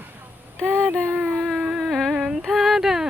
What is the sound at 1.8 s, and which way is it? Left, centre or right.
Humming, centre.